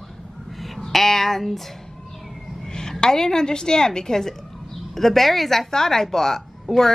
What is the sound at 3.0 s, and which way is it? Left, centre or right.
A woman's voice, centre.